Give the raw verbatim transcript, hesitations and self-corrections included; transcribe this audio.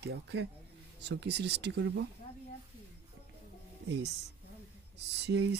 দিয়া। অ'কে, চ' কি সৃষ্টি কৰিব? H C H.